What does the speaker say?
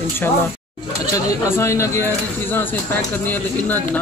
انشاءاللہ۔ اچھا جی، اساں انہاں کی اے جی چیزاں اساں پیک کرنی ہے تے انہاں جناب۔